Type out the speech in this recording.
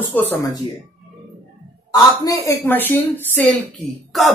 उसको समझिए। आपने एक मशीन सेल की, कब?